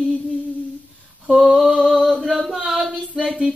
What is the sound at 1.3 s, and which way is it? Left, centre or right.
Female singing, centre.